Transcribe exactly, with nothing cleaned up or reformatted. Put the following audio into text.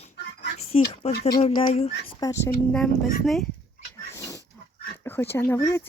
Всіх поздоровляю з першим днем весни. Хоча на вулиці